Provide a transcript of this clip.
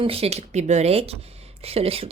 Yumuşacık bir börek. Şöyle şurada.